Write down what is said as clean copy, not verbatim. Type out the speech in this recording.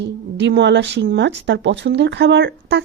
ডিমওয়ালা শিং মাছ তার পছন্দের খাবার। তাকে।